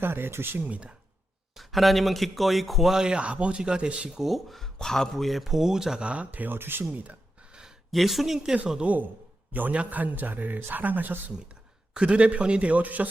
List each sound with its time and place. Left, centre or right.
0.0 s speech: right
0.6 s a man's voice: right
1.5 s a man's voice: centre; by 4.2 s right
4.2 s a man's voice: centre
6.0 s a man's voice: right
6.6 s speech: right
6.9 s a man's voice: right
7.5 s a sound: centre
7.9 s a man's voice: centre
8.9 s a man's voice: right
11.9 s a man's voice: right